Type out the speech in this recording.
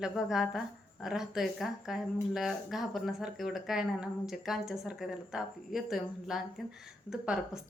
बघा आता राहतंय का काय म्हणलं, घाबरण्यासारखं एवढं काय नाही ना, म्हणजे कालच्यासारखं त्याला ताप येतोय म्हणलं आणखीन दुपारपासून.